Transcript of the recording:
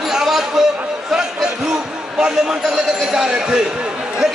आवाज को सड़क के थ्रू पार्लियामेंट तक लेकर के जा रहे थे।